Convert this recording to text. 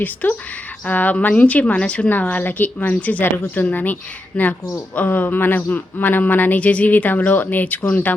మంచి మనసున్న వాళ్ళకి మంచి జరుగుతుందని నాకు మనం మన నిజ జీవితంలో నేర్చుకుంటాం.